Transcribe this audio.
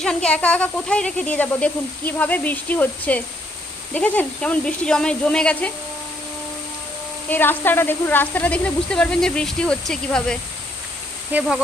ঈশানকে একা একা কোথায় রেখে দিয়ে যাবো? দেখুন কিভাবে বৃষ্টি হচ্ছে, দেখেছেন কেমন বৃষ্টি জমে জমে গেছে। এই রাস্তাটা দেখুন, রাস্তাটা দেখলে বুঝতে পারবেন যে বৃষ্টি হচ্ছে কিভাবে। হে ভগবান।